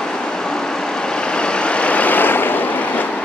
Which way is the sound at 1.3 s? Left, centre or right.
Left.